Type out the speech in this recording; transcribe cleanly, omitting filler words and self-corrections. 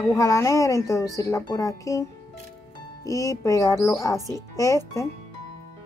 Aguja lanera, introducirla por aquí y pegarlo así. Este.